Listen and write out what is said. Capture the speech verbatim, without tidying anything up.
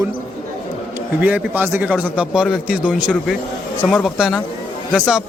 V I P pass देखील काढू शकता, पर व्यक्तीस दोनशे रुपये. समोर बघताय ना, जसं आपण.